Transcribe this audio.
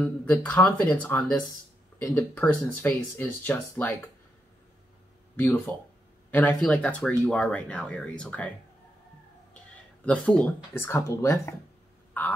The confidence on this in the person's face is just like beautiful. And I feel like that's where you are right now, Aries, okay? The Fool is coupled with,